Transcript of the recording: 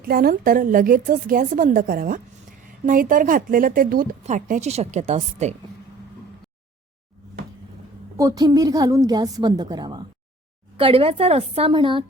घातल्यानंतर लगेचच गॅस बंद करावा, नाहीतर घातलेलं ते दूध फाटण्याची शक्यता असते. कोथिंबीर घालून गॅस बंद करावा. कडव्याचा रस्सा म्हणा.